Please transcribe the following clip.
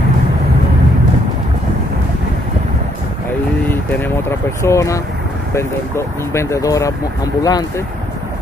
Ahí tenemos otra persona, un vendedor ambulante.